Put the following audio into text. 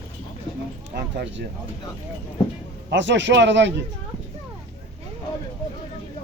Mantarcı. Hasan şu aradan git.